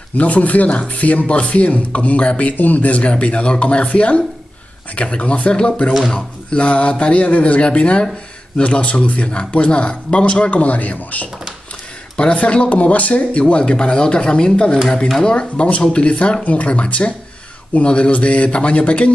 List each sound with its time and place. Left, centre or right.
0.1 s speech: left
12.2 s speech: left